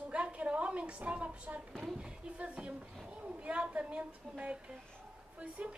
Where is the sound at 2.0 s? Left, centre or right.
Right.